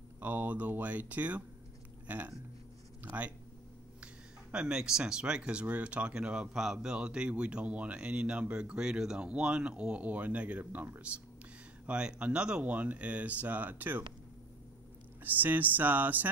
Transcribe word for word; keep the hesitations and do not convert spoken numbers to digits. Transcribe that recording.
All the way to n. All right. That makes sense, right? Because we're talking about probability. We don't want any number greater than one or, or negative numbers. All right, another one is uh, two. Since uh,